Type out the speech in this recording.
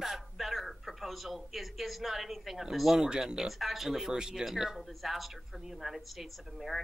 Better proposal is not anything of the One sort. It's actually agenda in the first agenda. A terrible disaster for the United States of America.